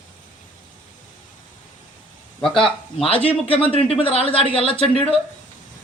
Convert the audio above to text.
ఒక మాజీ ముఖ్యమంత్రి ఇంటి మీద రాళ్ళ దాడికి వెళ్ళొచ్చండి వీడు.